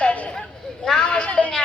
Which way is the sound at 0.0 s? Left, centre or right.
Left.